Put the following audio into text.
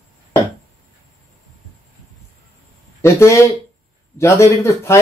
এতে যাদের একটু।